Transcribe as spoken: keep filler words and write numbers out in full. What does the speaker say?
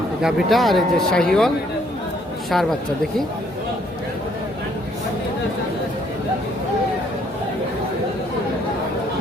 গাভীটা আর এই যে শাহিওয়াল ষাঁড় বাচ্চা দেখি।